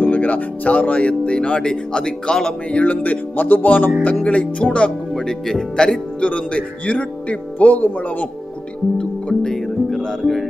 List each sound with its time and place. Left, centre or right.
0.0 s speech: left; by 2.5 s centre
2.7 s speech: left
5.1 s speech: centre
6.2 s speech: left
9.4 s music: centre